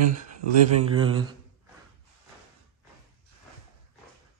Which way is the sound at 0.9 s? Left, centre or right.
Centre.